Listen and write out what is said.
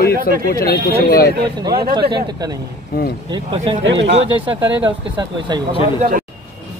कोई संकोच नहीं, कुछ हुआ है? 1% का नहीं है, 1% का नहीं, जो जैसा करेगा उसके साथ वैसा ही होगा।